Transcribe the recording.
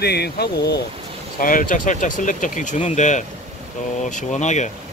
하고 살짝 살짝 슬랙 저킹 주는데 또 시원하게.